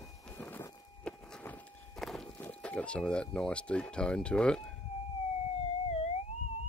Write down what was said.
Got some of that nice deep tone to it.